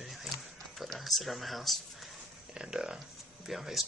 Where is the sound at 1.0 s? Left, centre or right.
Centre.